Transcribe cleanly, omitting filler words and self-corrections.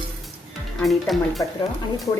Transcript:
आणि तमालपत्र आणि थोडे.